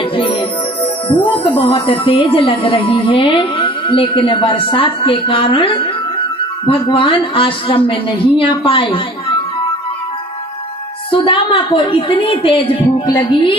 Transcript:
भूख बहुत तेज लग रही है, लेकिन बरसात के कारण भगवान आश्रम में नहीं आ पाए। सुदामा को इतनी तेज भूख लगी।